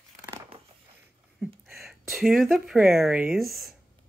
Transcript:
To the Prairies.